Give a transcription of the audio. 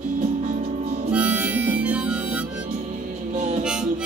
(no speech)